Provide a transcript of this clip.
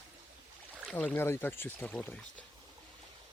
Ale w miarę i tak czysta woda jest.